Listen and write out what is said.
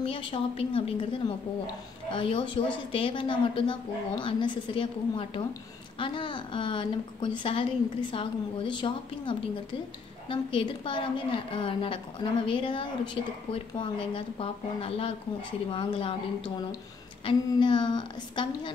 கம்மியாக ஷாப்பிங் அப்படிங்கிறது நம்ம போவோம். யோசிச்சு யோசிச்சு தேவைன்னா மட்டும்தான் போவோம், அன்னெசரியாக போக மாட்டோம். ஆனால் நமக்கு கொஞ்சம் சேலரி இன்க்ரீஸ் ஆகும்போது ஷாப்பிங் அப்படிங்கிறது நமக்கு எதிர்பாராமலே நடக்கும். நம்ம வேறு ஏதாவது ஒரு விஷயத்துக்கு போயிருப்போம், அங்கே எங்கேயாவது பார்ப்போம், நல்லாயிருக்கும், சரி வாங்கலாம் அப்படின்னு தோணும். அண்ட் கம்மியான.